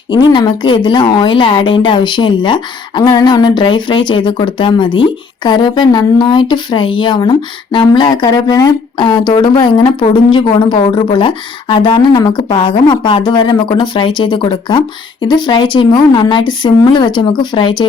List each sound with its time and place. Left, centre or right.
0.1 s speech: centre